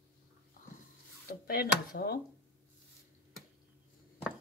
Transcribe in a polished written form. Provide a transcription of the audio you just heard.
Το παίρνω εδώ.